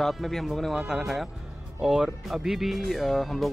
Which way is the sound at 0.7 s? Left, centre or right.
Centre.